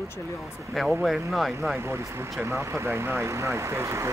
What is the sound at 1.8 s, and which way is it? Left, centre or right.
Speech, right.